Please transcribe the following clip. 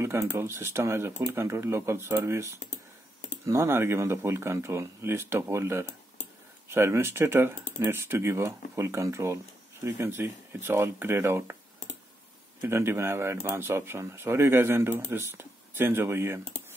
Control, system has a full control, LocalService, none are given the full control, list the folder. So administrator needs to give a full control. So you can see it's all grayed out. You don't even have an advanced option. So what you guys can do, just change over here.